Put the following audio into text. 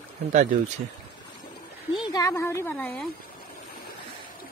ହେନ୍ତା ଯାଉଛେ। ନି ଗା ଭାଉରି ବାଲା ଏ।